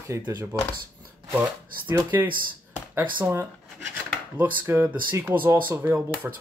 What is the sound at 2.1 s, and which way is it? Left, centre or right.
Speech, right.